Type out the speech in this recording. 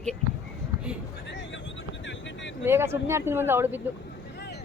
ಬೇಗ ಸುಮ್ಮನೆ ಆಡ್ತೀನಿ ಬಂದು ಅವಳು ಬಿದ್ದು.